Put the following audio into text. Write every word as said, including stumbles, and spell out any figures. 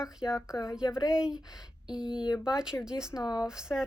Як єврей і бачив дійсно все.